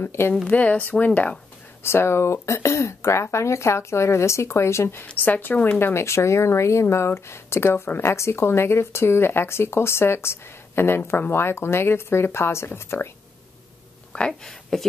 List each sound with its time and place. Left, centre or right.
0.0 s speech: left
0.5 s speech: left
1.8 s speech: left
5.0 s speech: left
5.8 s speech: left
14.1 s speech: centre